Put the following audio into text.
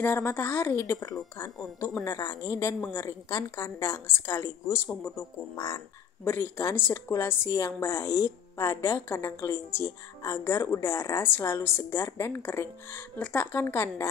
Sinar matahari diperlukan untuk menerangi dan mengeringkan kandang sekaligus membunuh kuman. Berikan sirkulasi yang baik pada kandang kelinci agar udara selalu segar dan kering. Letakkan kandang